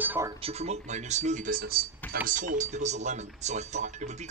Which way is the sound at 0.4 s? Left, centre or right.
Right.